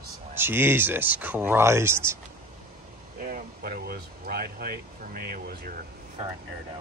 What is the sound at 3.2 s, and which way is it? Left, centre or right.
Speech, right.